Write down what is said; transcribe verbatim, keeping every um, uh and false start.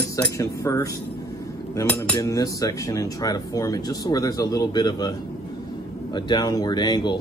This section first, then I'm gonna bend this section and try to form it just so where there's a little bit of a, a downward angle.